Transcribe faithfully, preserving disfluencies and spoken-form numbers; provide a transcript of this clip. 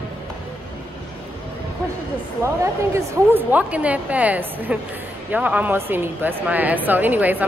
Push it just slow. That thing is, who's walking that fast? Y'all almost see me bust my ass. So anyways, I'm